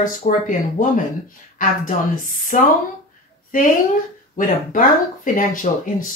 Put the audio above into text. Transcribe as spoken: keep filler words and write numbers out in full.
Scorpion woman have done something with a bank financial institution.